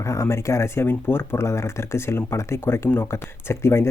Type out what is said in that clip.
America ரஷ்யாவின் போர் பொருளாதாரத்திற்கு செல்லும் பணத்தை குறைக்கும் நோக்கத்தில் சக்தி வாய்ந்த.